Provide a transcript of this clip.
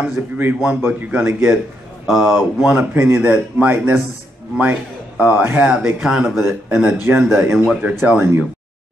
If you read one book, you're going to get one opinion that might have a kind of an agenda in what they're telling you.